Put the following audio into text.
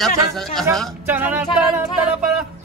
Ajá.